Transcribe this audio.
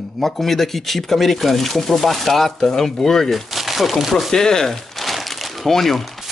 Uma comida aqui típica americana. A gente comprou batata, hambúrguer. Pô, comprou até onion.